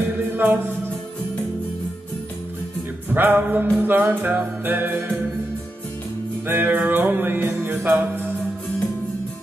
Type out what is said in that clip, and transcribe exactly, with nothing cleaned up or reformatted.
Really lost. Your problems aren't out there, they're only in your thoughts.